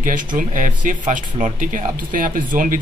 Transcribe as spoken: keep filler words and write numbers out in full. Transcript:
Guest room A F C first floor, ठीक है। अब दोस्तों यहाँ पे जोन भी।